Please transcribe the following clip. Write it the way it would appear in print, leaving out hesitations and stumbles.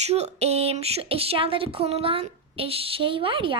Şu eşyaları konulan şey var ya.